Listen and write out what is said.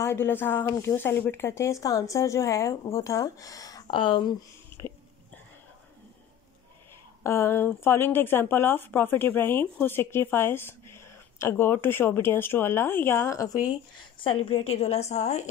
Eid ul Azha हम क्यों celebrate करते हैं? इसका आंसर जो है वो था following the example of Prophet Ibrahim who sacrifice a goat to show obedience to Allah, या we celebrate Eid ul Azha.